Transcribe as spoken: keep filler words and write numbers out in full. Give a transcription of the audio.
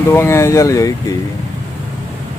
Wong ngeyel ya iki.